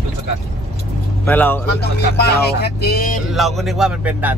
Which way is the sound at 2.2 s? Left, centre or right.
Left.